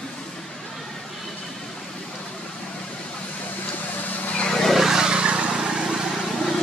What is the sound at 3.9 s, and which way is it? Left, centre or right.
Vehicle, left.